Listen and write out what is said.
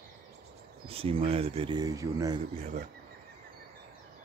If you've seen my other videos, you'll know that we have a